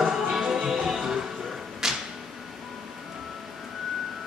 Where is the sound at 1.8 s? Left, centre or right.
Centre.